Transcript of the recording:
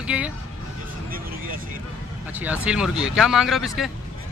ये सिंधी मुर्गी असील। अच्छी असील मुर्गी है। क्या मांग रहे हो आप इसके?